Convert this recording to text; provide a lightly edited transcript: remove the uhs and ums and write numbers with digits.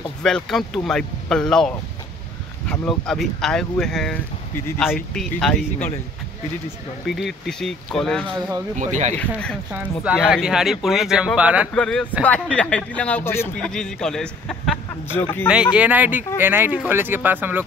Welcome to my blog. हम लोग अभी आए हुए हैं ITI college, PDTC college Motihari, Motihari, Purvi Champaran. PDTC college जो कि नहीं, NIT college के पास हम लोग।